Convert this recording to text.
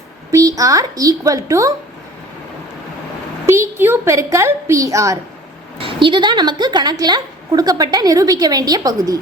PR equal to PQ பெருக்கல் PR. இதுதான் நமக்கு கணக்கில் கொடுக்கப்பட்ட நிரூபிக்க வேண்டிய பகுதி.